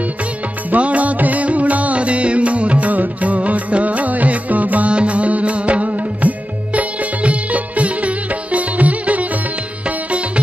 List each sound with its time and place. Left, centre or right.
0.7 s music: right